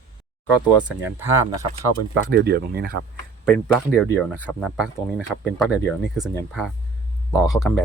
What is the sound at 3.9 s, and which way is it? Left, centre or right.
Speech, centre.